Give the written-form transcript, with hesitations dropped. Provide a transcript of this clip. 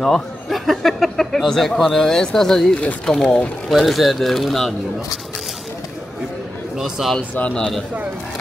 ¿No? O sea, cuando estás allí es como, puede ser de un año, ¿no? No salsa, nada.